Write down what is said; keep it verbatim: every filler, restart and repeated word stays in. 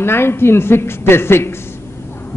nineteen sixty-six.